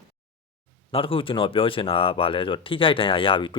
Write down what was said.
နောက်တစ်ခုကျွန်တော်ပြောချင်တာကဘာလဲဆိုတော့ထိခိုက်ဒဏ်ရာရပြီး